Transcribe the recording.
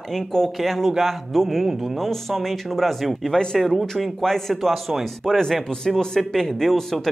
Em qualquer lugar do mundo, não somente no Brasil. E vai ser útil em quais situações? Por exemplo, se você perdeu o seu